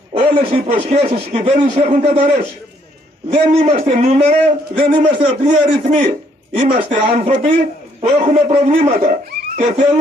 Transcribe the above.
Όλες οι υποσχέσεις της κυβέρνησης έχουν καταρρεύσει. Δεν είμαστε νούμερα, δεν είμαστε απλοί αριθμοί. Είμαστε άνθρωποι που έχουμε προβλήματα και θέλουμε.